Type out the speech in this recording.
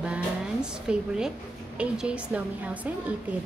Ban's favorite, AJ's Lomi House and Eatery.